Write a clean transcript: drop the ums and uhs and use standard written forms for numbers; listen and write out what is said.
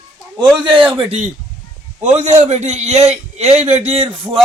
ও যে এক বেটি, ও যে এক বেটি, এই বেটির ফুয়া।